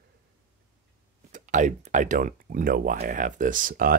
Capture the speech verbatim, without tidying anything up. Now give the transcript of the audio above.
I, I don't know why I have this. Uh,